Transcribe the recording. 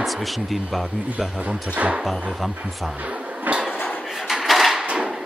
Zwischen den Wagen über herunterklappbare Rampen fahren.